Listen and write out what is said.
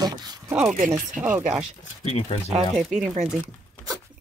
Oh, goodness. Oh, gosh. It's feeding frenzy now. Okay, feeding frenzy.